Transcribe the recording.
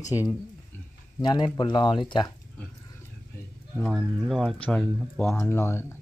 Thì nhá nếp bò lò lấy chả. Lò lo cho bỏ lò.